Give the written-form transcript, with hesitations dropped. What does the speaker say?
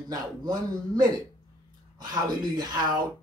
Not 1 minute, hallelujah, how